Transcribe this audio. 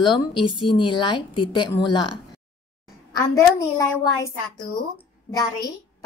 Isi nilai titik mula. Ambil nilai Y1 dari.